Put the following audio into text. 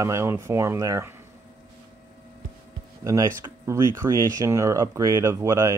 My own form there. A nice recreation or upgrade of what I